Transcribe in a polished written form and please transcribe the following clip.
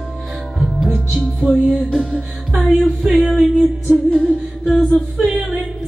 I'm reaching for you. Are you feeling it too? There's a feeling.